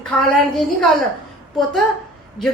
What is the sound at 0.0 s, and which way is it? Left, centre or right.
Speech, centre.